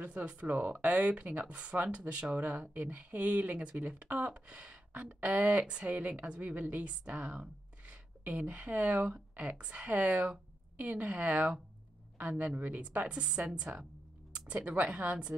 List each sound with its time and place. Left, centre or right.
0.0 s a woman's voice: right